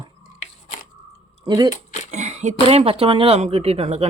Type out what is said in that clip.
ഇത് ഇത്രയും പച്ചമഞ്ഞൾ നമുക്ക് കിട്ടിയിട്ടുണ്ട്.